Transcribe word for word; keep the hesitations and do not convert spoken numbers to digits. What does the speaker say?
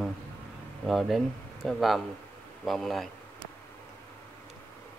Rồi đến cái vòng vòng này.